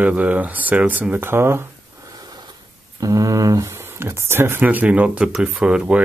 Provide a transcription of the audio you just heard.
The cells in the car. It's definitely not the preferred way.